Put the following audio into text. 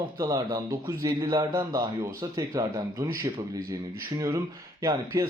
Noktalardan 950'lerden dahi olsa tekrardan dönüş yapabileceğini düşünüyorum. Yani piyasa